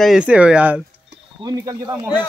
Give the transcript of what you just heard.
कैसे हो यार? खून निकल गया था मुँह।